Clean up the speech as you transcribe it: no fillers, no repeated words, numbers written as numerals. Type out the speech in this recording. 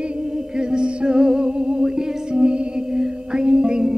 And so is he, I think.